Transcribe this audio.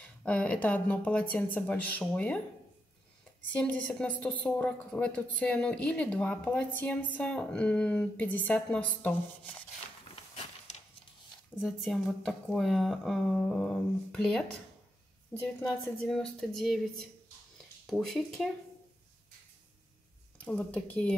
Это одно полотенце большое, 70 на 140 в эту цену, или два полотенца 50 на 100. Затем вот такой плед 19,99, пуфики. Вот такие.